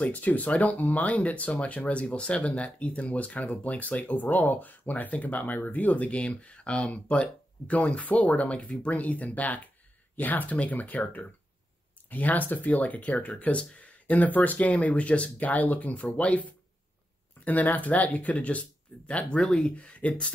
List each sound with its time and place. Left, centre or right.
0.0 s speech: left
17.5 s speech: left; by 19.7 s centre
19.7 s speech: left